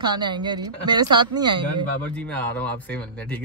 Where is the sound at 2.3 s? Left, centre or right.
Centre.